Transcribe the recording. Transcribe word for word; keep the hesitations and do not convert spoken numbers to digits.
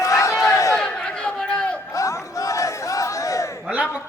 भला.